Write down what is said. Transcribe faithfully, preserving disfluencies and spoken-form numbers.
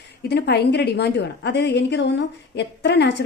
ഇതിന് ഭയങ്കര ഡിമാൻഡുമാണ്. അത് എനിക്ക് തോന്നുന്നു എത്ര നാച്ചുറൽ.